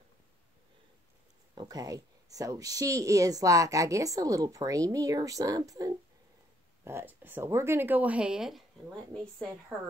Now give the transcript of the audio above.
Okay, so she is like, I guess, a little preemie or something. But, so we're going to go ahead and let me set her.